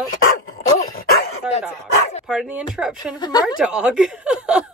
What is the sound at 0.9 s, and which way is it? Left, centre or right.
Dog, left.